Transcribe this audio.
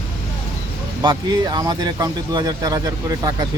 বাকি আমাদের অ্যাকাউন্টে 2000 4000 করে টাকা ছিল।